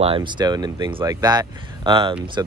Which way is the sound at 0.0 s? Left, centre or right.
Centre.